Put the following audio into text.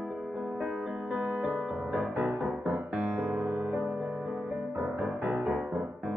(no speech)